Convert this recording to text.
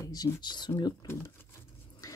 Gente, sumiu tudo.